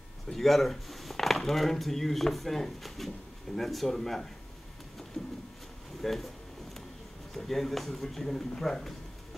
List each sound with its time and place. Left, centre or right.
0.3 s speech: centre
5.2 s a sound: centre
6.0 s speech: centre
7.3 s speech: centre